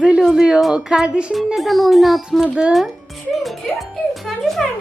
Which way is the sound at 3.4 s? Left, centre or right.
Centre.